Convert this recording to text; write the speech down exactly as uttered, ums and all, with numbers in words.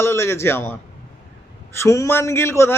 ভালো লেগেছে আমার। শুভমান গিল কোথায়?